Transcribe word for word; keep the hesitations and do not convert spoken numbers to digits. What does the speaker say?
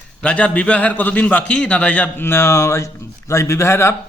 রাজার বিবাহের কতদিন বাকি? না, রাজা রাজ বিবাহের আর।